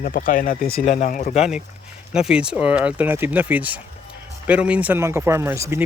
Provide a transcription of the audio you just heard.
Pinapakain natin sila ng organic na feeds or alternative na feeds. Pero minsan mga ka-farmers,